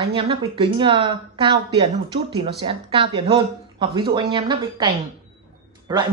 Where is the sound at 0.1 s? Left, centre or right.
Centre.